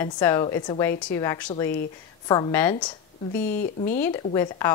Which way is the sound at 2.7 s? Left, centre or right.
Left.